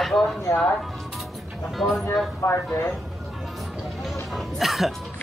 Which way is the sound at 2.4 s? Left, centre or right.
Left.